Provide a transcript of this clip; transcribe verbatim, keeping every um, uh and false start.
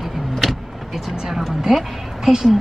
됩니다. 애청자 여러분들, 태신.